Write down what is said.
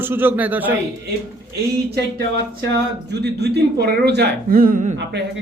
সুযোগ নাই দর্শক। ভাই, এই চারটা বাচ্চা যদি 2-3 পরেরও যায়, হুম হুম। আপনি এক।